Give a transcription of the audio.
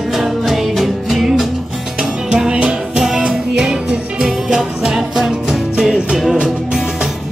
Related view, coming from the 8th District of San Francisco.